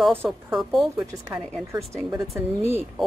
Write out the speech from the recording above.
Also purple, which is kind of interesting, but it's a neat